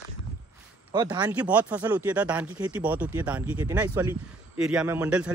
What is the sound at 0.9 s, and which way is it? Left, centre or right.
Speech, centre.